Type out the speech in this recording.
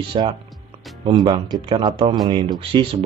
Bisa membangkitkan atau menginduksi.